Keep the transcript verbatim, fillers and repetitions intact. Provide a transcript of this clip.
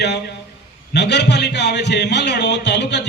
નગરપાલિકા આવે છે એમાં લડો, તાલુકા.